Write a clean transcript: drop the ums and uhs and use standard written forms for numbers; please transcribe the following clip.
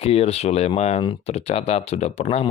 Kir Suleiman tercatat sudah pernah.